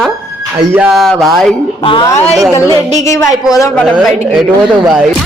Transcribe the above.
అయ్యా bye. Bye, గల్లీ ఎడ్డికి bye, పోదాం మనం బయటికి. ఎటు పోతావు బాయ్?